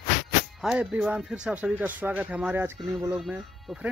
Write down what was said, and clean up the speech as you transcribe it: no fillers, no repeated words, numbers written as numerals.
Hi everyone, फिर से आप सभी का स्वागत है हमारे आज के न्यू ब्लॉग में। तो फ्रेंड।